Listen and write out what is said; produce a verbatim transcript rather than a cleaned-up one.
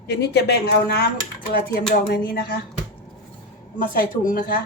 เดี๋ยวนี้จะแบ่งเอาน้ำกระเทียมดองในนี้นะคะ มาใส่ถุงนะคะ